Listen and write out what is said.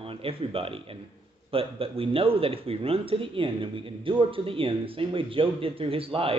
everybody. But we know that if we run to the end and we endure to the end, the same way Job did through his life,